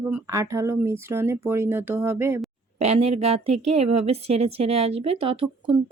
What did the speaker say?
এবং আঠালো মিশ্রণে পরিণত হবে। প্যানের গা থেকে এভাবে ছেড়ে ছেড়ে আসবে, ততক্ষণ।